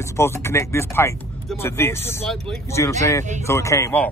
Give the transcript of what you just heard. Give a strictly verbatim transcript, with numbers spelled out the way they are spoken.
It's supposed to connect this pipe to this. You see what I'm saying? So it came off.